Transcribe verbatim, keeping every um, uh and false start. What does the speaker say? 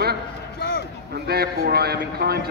And therefore I am inclined to